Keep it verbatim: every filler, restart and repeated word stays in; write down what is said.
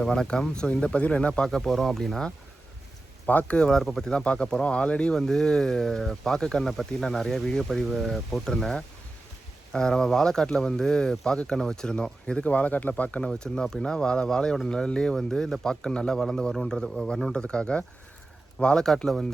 வணக்கம். ஸோ இந்த பதிவில் என்ன பார்க்க போகிறோம் அப்படின்னா, பாக்கு வளர்ப்பை பற்றி தான் பார்க்க போகிறோம். ஆல்ரெடி வந்து பாக்கு கண்ணை பற்றி நான் நிறைய வீடியோ பதிவு போட்டிருந்தேன். நம்ம வாழைக்காட்டில் வந்து பாக்கு கண்ணை வச்சுருந்தோம். எதுக்கு வாழைக்காட்டில் பாக்கண்ணை வச்சுருந்தோம் அப்படின்னா, வாழை வாழையோட நிழல்லே வந்து இந்த பாக்கண்ணு நல்லா வளர்ந்து வரணுன்றது வரணுன்றதுக்காக வாழைக்காட்டில் வந்து.